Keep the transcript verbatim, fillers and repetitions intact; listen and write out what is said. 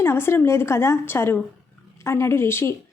అవసరం లేదు కదా చారు అన్నాడు రిషి.